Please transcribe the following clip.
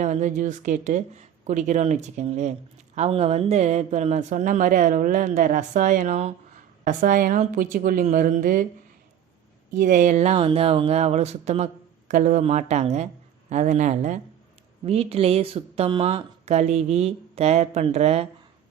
வந்து ஜூஸ் கேட்டு குடிக்கிறோன்னு வச்சுக்கோங்களேன். அவங்க வந்து இப்போ நம்ம சொன்ன மாதிரி அதில் உள்ள அந்த ரசாயனம், பூச்சிக்கொல்லி மருந்து இதையெல்லாம் வந்து அவங்க அவ்வளோ சுத்தமாக கழுவ மாட்டாங்க. அதனால் வீட்டிலையே சுத்தமாக கழுவி தயார் பண்ணுற.